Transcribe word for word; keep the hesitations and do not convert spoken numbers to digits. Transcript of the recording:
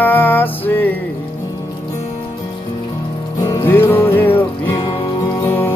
I say, 'cause it'll help you.